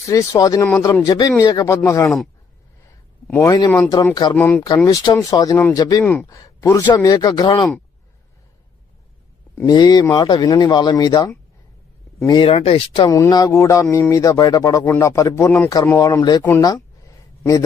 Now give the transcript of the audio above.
శ్రీ స్వాధీన మంత్రం జపిం ఏక పద్మగ్రహణం. మోహిని మంత్రం కర్మం కన్విష్టం స్వాధీనం జపిం పురుషం ఏకగ్రహణం. మీ మాట వినని వాళ్ళ మీద, మీరంటే ఇష్టం ఉన్నా కూడా మీ మీద బయటపడకుండా పరిపూర్ణం కర్మవాణం లేకుండా మీ.